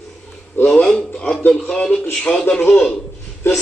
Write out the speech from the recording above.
روند عبد الخالق شحادة الهول.